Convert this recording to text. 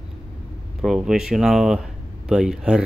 Profesional by Har.